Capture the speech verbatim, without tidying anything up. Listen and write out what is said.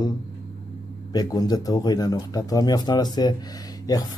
বেগুন যেতেও কই না নখটা। তো আমি আপনার কাছে এক।